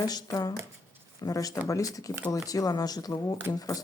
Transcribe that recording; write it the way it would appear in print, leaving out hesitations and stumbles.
Решта балістики полетіла на житлову інфраструктуру.